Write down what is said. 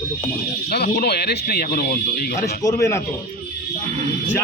দাদা, কোনো অ্যারেস্ট নেই এখনো পর্যন্ত এই ঘটনায়। অ্যারেস্ট করবে না তো।